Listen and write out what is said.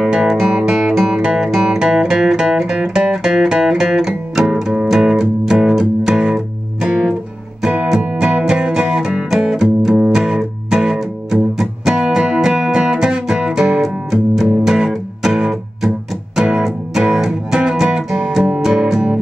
(no speech)